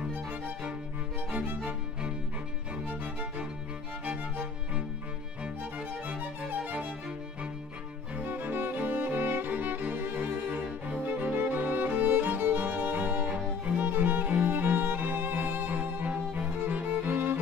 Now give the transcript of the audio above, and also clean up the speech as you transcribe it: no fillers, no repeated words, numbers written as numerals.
(no speech)